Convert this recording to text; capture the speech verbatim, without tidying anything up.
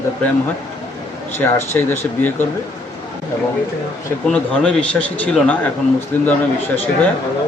প্রেম হয়, সে আসছে এই দেশে বিয়ে করবে এবং সে কোনো ধর্মে বিশ্বাসী ছিল না, এখন মুসলিম ধর্মে বিশ্বাসী হয়ে।